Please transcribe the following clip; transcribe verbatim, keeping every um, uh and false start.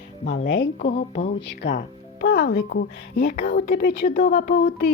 Маленького паучка. Павлику, яка у тебе чудова павутина.